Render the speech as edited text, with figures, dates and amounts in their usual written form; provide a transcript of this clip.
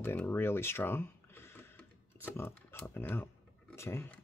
In really strong. It's not popping out. Okay.